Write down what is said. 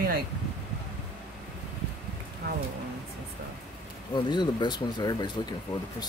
Like hollow ones and stuff. Well, these are the best ones that everybody's looking for. The